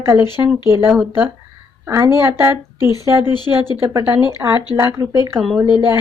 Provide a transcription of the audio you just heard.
Collection केलं होतं आणि आता तिसऱ्या दिवशी या चित्रपटाने 8 लाख रुपये कमवलेले आहेत.